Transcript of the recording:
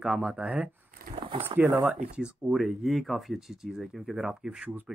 काम आता है। उसके अलावा एक चीज़ और है, ये काफ़ी अच्छी चीज़ है, क्योंकि अगर आपके शूज़ पे